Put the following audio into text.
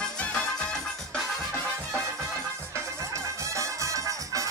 (no speech)